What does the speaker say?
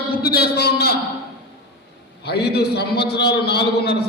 గుర్తు చేస్తా ఉన్నా, 5 సంవత్సరాలు 4.5.